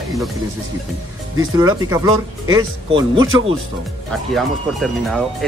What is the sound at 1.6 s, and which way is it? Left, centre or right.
Speech, centre.